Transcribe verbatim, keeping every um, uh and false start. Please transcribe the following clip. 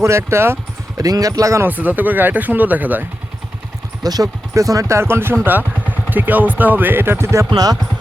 করে একটা রিংগার্ড লাগানো আছে, যাতে করে গাড়িটা সুন্দর দেখা যায়। দর্শক, পেছনের টায়ার কন্ডিশনটা ঠিকই অবস্থা হবে। এটাতে আপনার।